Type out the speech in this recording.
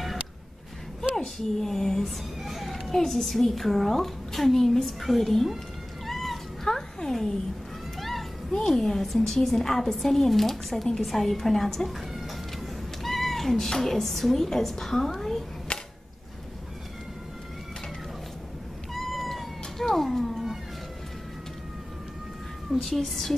There she is. Here's a sweet girl. Her name is Pudding. Hi. Yes, and she's an Abyssinian mix, I think is how you pronounce it. And she is sweet as pie. Oh. And she's